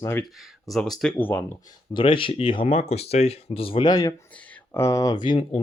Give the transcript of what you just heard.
Навіть завести у ванну. До речі, і гамак ось цей дозволяє. Він у